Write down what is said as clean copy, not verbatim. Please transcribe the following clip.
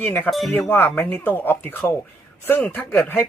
นะครับที่เรียกว่า Magneto Optical ซึ่งถ้าเกิดให้